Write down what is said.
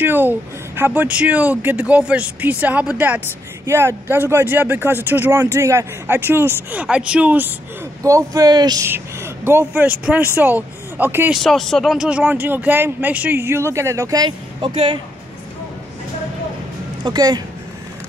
How about you get the goldfish pizza? How about that? Yeah, that's a good idea because I chose the wrong thing. I choose goldfish pencil. Okay, so don't choose the wrong thing, okay? Make sure you look at it, okay? Okay. Okay.